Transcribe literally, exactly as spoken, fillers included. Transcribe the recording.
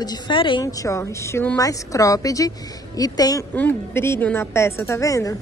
Diferente, ó, estilo mais cropped e tem um brilho na peça, tá vendo?